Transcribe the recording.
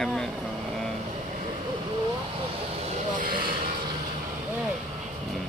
แม่อ๋อ อืม